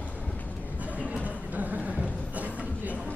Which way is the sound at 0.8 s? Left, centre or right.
Right.